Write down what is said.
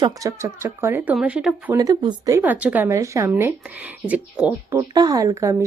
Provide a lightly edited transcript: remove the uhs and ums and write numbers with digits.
চকচক চকচক করে। তোমরা সেটা ফোনেতে বুঝতেই পারছো ক্যামেরার সামনে যে কতটা হালকা। আমি।